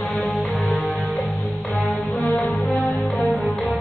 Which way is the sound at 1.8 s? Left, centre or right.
Left.